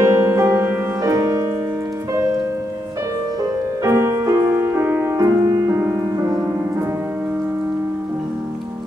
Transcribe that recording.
(no speech)